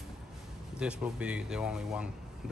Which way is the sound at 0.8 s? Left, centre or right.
Centre.